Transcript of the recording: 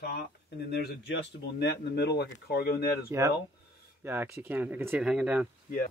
Top, and then there's adjustable net in the middle, like a cargo net as well. Yeah, I actually can. I can see it hanging down. Yeah.